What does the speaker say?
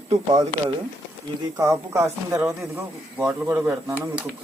పాదు కాదు, ఇది కాపు కాసిన తర్వాత ఇదిగో బాటిల్ కూడా పెడుతున్నాను మీకు.